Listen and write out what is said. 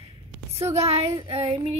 So guys, मेरी।